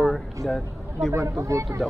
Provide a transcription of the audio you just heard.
That they want to go to the